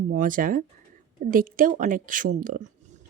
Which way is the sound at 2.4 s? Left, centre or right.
Right.